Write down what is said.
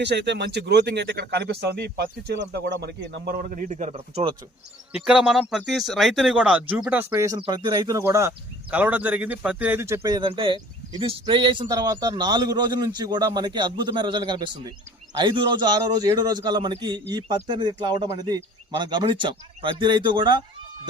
అయితే మంచి గ్రోతింగ్ అయితే ఇక్కడ కనిపిస్తుంది. ఈ పత్తి చేలంతా కూడా మనకి నెంబర్ 1 గా నీట్ గా కనపడుతుంది, చూడొచ్చు. ఇక్కడ మనం ప్రతి రైతుని కూడా జూపిటర్ స్ప్రే చేసిన ప్రతి రైతును కూడా కలవడం జరిగింది. ప్రతి రైతు చెప్పేది ఏంటంటే ఇది స్ప్రే చేసిన తర్వాత 4 రోజుల నుంచి కూడా మనకి అద్భుతమైన రిజల్ట్ కనిపిస్తుంది. 5 రోజు, 6 రోజు, 7 రోజు కల్లా మనకి ఈ పత్తి అనేది ఇట్లా అవడం అనేది మనం గమనించాం. ప్రతి రైతు కూడా.